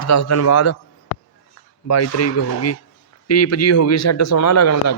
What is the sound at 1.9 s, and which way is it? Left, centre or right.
A man's voice, left.